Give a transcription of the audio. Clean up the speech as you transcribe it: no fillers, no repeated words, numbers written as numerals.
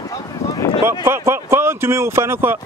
Kɔ kɔ kɔ kɔ, ntumi wofa no kɔ.